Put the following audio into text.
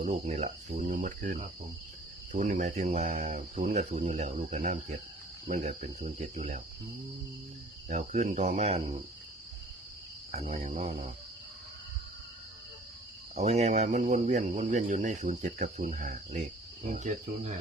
ลูกนี่ละศูนย์อยู่หมดคืน ครับผม ศูนย์นี่หมายถึงว่าศูนย์กับศูนย์อยู่แล้ว ลูกกับน้ำเจ็ดมันก็เป็น07อยู่แล้ว แล้วขึ้นต่อมาอันว่าอย่างน้อเนาะเอาง่ายๆว่ามันวนเวียนวนเวียนอยู่ใน07กับ05เลข 0705